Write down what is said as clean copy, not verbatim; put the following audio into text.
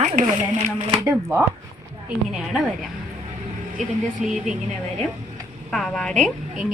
അതുപോലെ തന്നെ നമ്മൾ ഇടുമ്പോൾ ഇങ്ങനെയാണ് വരിക. ഇതിന്റെ സ്ലീവ് ഇങ്ങനെ വരും, പാവാടയും.